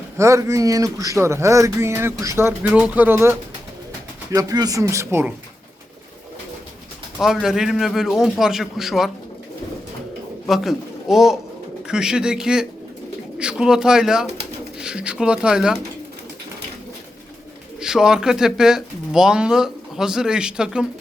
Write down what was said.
Her gün yeni kuşlar, her gün yeni kuşlar. Birol Karalı yapıyorsun bir sporu. Abiler, elimde böyle 10 parça kuş var. Bakın o köşedeki çikolatayla, şu çikolatayla şu arka tepe Vanlı hazır eş takım.